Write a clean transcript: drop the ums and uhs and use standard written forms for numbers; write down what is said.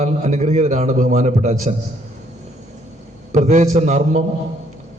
അനുഗ്രഹീതരാണ് ബഹുമാനപ്പെട്ട അച്ഛൻ. പ്രത്യേകിച്ച് നർമ്മം.